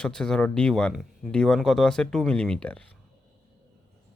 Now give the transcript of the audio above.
হচ্ছে ধরো D1, D1 কত আছে? 2 মিলিমিটার।